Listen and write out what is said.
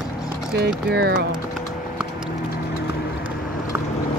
Good girl.